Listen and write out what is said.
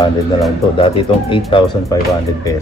Na lang to. Dati itong 8,500 pesos.